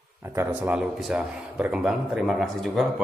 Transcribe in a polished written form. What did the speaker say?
agar selalu bisa berkembang. Terima kasih juga.